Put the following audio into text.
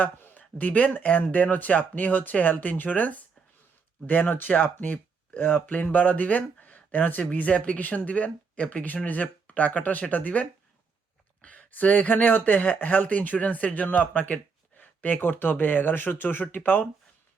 দিবেন। And then হচ্ছে আপনি হচ্ছে হেলথ ইন্স্যুরেন্স, দেন হচ্ছে আপনি প্লেন ভাড়া দিবেন, দেন হচ্ছে ভিসা অ্যাপ্লিকেশন দিবেন, অ্যাপ্লিকেশনের যে টাকাটা সেটা দিবেন। সো এখানে হতে হেলথ ইন্স্যুরেন্সের জন্য আপনাকে পে করতে হবে 1164 পাউন্ড।